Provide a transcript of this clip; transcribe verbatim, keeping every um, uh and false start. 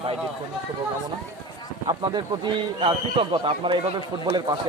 ভাইদের জন্য শুভকামনা, আপনাদের প্রতি আহ, কৃতজ্ঞতা, আপনারা এভাবে ফুটবলের পাশে।